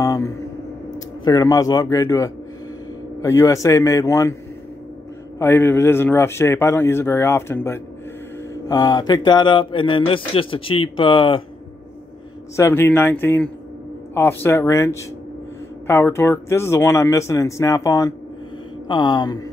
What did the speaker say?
Figured I might as well upgrade to a USA made one, even if it is in rough shape. I don't use it very often, but I picked that up. And then this is just a cheap 1719 offset wrench, PowerTorque. This is the one I'm missing in Snap-on.